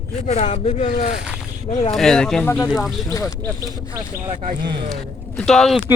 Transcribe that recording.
এই দেখেন বিলের দৃশ্য। তো।